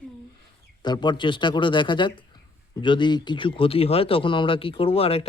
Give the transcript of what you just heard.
তারপর চেষ্টা করে দেখা যাক, যদি কিছু ক্ষতি হয় তখন আমরা কি করব, আর একটা।